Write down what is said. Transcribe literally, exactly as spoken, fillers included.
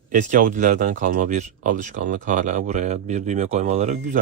Eski Audi'lerden kalma bir alışkanlık, hala buraya bir düğme koymaları güzel.